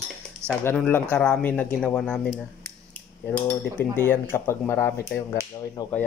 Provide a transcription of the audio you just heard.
Sa ganun lang karami na ginawa namin ha. Pero depende yan kapag marami kayong gagawin o kaya.